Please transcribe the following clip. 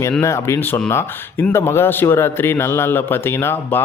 என்ன அப்படின்னு சொன்னால், இந்த மகா சிவராத்திரி நல்நாளில் பார்த்தீங்கன்னா